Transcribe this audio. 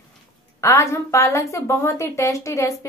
आज हम पालक से बहुत ही टेस्टी रेसिपी।